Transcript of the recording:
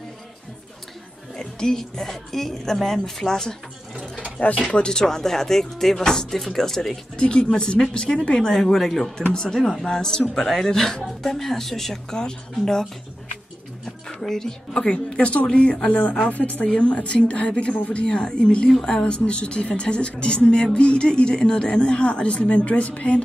Men de er i med med flasse. Jeg har også lige prøvet de to andre her. Det fungerede slet ikke. De gik mig til midt på skinnebenet, og jeg kunne heller ikke lukke dem, så det var bare super dejligt. Dem her synes jeg godt nok er pretty. Okay, jeg stod lige og lavede outfits derhjemme og tænkte, har jeg virkelig brug for de her i mit liv? Og jeg var sådan, jeg synes, de er fantastiske. De er sådan mere hvide i det end noget af det andet, jeg har, og det er sådan mere en dressy pant.